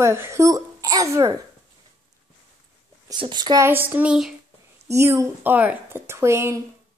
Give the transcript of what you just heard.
For whoever subscribes to me, you are the Twin.